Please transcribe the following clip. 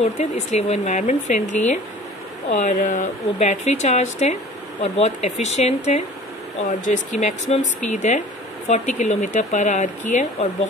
छोड़ते, इसलिए वो एनवायरनमेंट फ्रेंडली हैं और वो बैटरी चार्ज्ड हैं और बहुत एफिशिएंट हैं। और जो इसकी मैक्सिमम स्पीड है 40 kilometre per hour की है और बहुत।